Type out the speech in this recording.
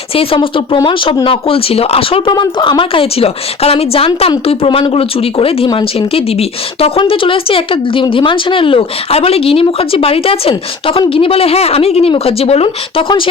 সেই সমস্ত প্রমাণ সব নকল ছিল, আসল প্রমাণ তো আমার কাছে ছিল, কারণ আমি জানতাম তুই প্রমাণগুলো চুরি করে ধীমান সেনকে দিবি। তখন তো চলে এসেছে একটা ধীমান সেনের লোক আর বলে, গিনি মুখার্জি বাড়িতে আছেন? তখন গিনি বলে, হ্যাঁ আমি গিনি মুখার্জি, বলুন। তখন সে